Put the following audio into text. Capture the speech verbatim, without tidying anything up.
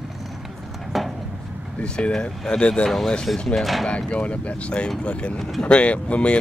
You see that? I did that on Leslie's mountain bike going up that same fucking ramp with me and.